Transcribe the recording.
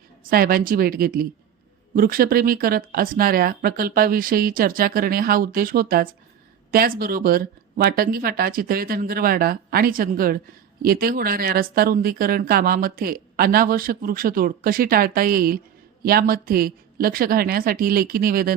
साहेबांची भेट घेतली. वृक्षप्रेमी करत असणाऱ्या प्रकल्पाविषयी चर्चा करणे हा उद्देश होताच. त्याचबरोबर वाटंगी फाटा, चितळे धनगरवाडा आणि चंदगड येथे होणाऱ्या रस्ता रुंदीकरण कामामध्ये अनावश्यक वृक्षतोड कशी टाळता येईल यामध्ये लक्ष घालण्यासाठी लेखी निवेदन.